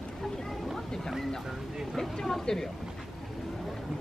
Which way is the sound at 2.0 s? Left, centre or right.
Centre.